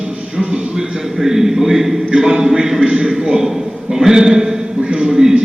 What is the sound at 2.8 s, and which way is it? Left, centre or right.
A man's voice, right.